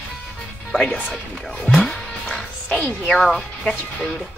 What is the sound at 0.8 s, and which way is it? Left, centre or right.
Speech, left.